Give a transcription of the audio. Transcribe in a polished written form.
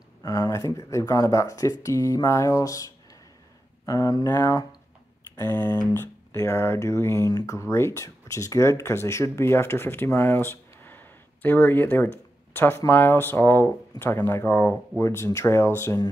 I think they've gone about 50 miles now, and they are doing great, which is good because they should be after 50 miles. They were tough miles, all I'm talking like all woods and trails and